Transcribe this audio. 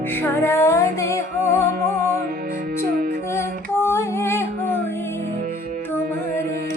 সারা দেহ মন চোখ হয়ে হয়ে তোমারে।